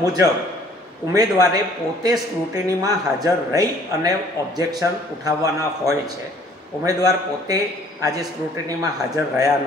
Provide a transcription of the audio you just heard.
મુજબ ઉમેદવારે પોતે સ્ક્રુટિનીમાં હાજર રહી અને ઓબ્જેક્શન ઉઠાવવાના હોય છે. ઉમેદવાર પોતે આજે સ્ક્રુટિનીમાં હાજર રહ્યા.